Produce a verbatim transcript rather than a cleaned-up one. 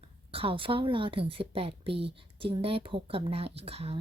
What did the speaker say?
เขาเฝ้ารอถึงสิบแปดปีจึงได้พบกับนางอีกครั้ง